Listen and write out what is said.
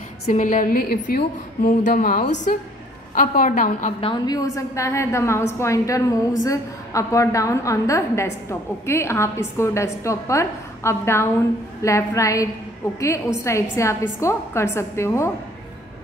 Similarly, if you move the mouse up और down, up down भी हो सकता है। The mouse pointer moves up और down on the desktop. Okay, आप इसको डेस्कटॉप पर up down, left right, okay, उस टाइप से आप इसको कर सकते हो।